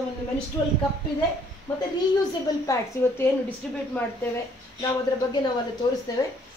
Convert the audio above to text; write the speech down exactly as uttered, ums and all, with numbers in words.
ಒಂದು menstrual cup ಇದೆ ಮತ್ತು ರೀಯೂಸಬಲ್ ಪ್ಯಾಡ್ಸ್ ಇವತ್ತು ಏನು ಡಿಸ್ಟ್ರಿಬ್ಯೂಟ್ ಮಾಡ್ತೇವೆ ನಾವು, ಅದರ ಬಗ್ಗೆ ನಾವು ಅಲ್ಲಿ ತೋರಿಸ್ತೇವೆ.